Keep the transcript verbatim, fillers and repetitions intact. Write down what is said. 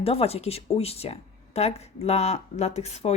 Znajdować jakieś ujście, tak, dla, dla tych swoich.